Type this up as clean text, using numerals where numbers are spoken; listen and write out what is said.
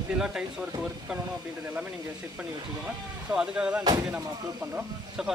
எப்படிலாம் tiles work பண்ணணும் அப்படின்றது எல்லாமே நீங்கள் செட் பண்ணி வச்சுக்கோங்க. ஸோ அதுக்காக தான் இந்த வீடியோ நம்ம அப்லோட் பண்ணுறோம். ஸோ.